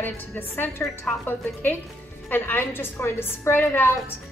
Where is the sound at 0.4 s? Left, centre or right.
Left.